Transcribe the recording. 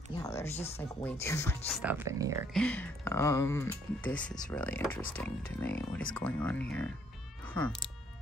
Yeah, there's just like way too much stuff in here. This is really interesting to me. What is going on here? Huh.